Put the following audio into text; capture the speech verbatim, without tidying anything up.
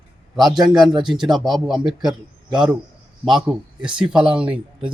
రాజ్యాంగాన్ని రచించిన బాబు అంబేద్కర్ గారు మాకు ఎస్సీ ఫలాల్ని.